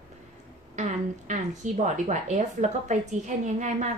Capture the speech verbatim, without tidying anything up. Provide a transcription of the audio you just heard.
อ่านอ่านคีย์บอร์ดดีกว่า F แล้วก็ไป G แค่นี้ง่ายมาก